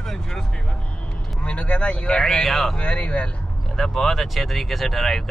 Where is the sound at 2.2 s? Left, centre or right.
Centre.